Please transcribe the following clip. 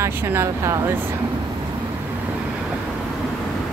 National House.